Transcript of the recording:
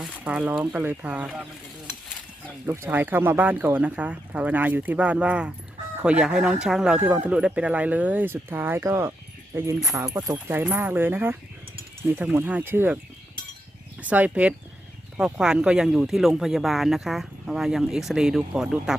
ฟ้าร้องก็เลยพา ลูกชายเข้ามาบ้านก่อนนะคะ ภาวนาอยู่ที่บ้านว่าขออย่าให้น้องช้างเราที่วังทะลุได้เป็นอะไรเลย สุดท้ายก็ได้ยินข่าวก็ตกใจมากเลยนะคะ มีทั้งหมด5เชือก สร้อยเพชรพ่อควานก็ยังอยู่ที่โรงพยาบาลนะคะเพราะว่ายังเอ็กซเรย์ดูปอดดูตับ